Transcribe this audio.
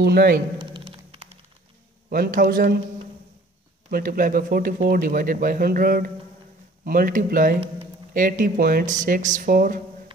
1000 multiply by 44 divided by 100 multiply 80.64.